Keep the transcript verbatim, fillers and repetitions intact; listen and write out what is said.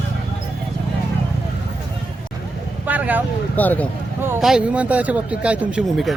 पारगाव. पारगाव. हो. काय विमानतळाच्या बाबतीत काय तुमची भूमिका आहे?